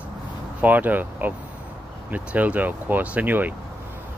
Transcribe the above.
Father of Matilda Quosinui.